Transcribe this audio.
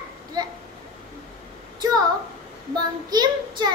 જો બંકિમ.